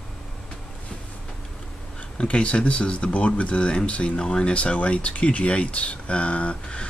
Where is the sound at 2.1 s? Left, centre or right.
Left.